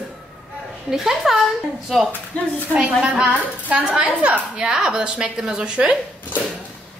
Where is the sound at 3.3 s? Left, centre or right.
Right.